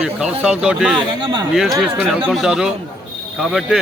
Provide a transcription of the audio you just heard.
ఈ కలశాలతోటి నీరు తీసుకుని వెళ్తుంటారు. కాబట్టి.